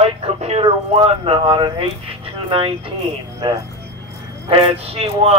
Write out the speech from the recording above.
Computer 1 on an H219. Pad C1.